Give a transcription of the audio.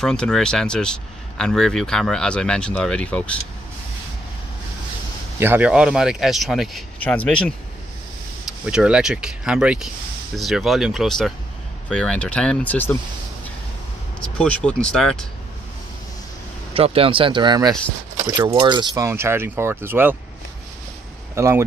Front and rear sensors and rear view camera, as I mentioned already, folks. You have your automatic S-Tronic transmission with your electric handbrake. This is your volume cluster for your entertainment system. It's push button start. Drop down center armrest with your wireless phone charging port as well, along with